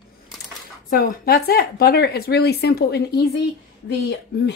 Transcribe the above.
So that's it. Butter is really simple and easy. The